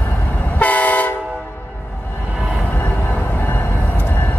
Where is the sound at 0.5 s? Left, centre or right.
Left.